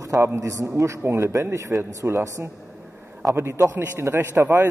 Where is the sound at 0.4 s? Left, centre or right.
Right.